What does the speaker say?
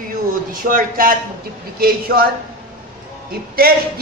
You the shortcut multiplication. If test